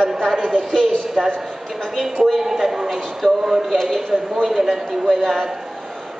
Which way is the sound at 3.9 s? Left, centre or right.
Centre.